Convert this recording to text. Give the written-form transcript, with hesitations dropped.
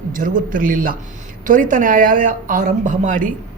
ಜರುಗುತ್ತಿರಲಿಲ್ಲ. ತ್ವರಿತ ನ್ಯಾಯಾಲಯ ಆರಂಭ ಮಾಡಿ.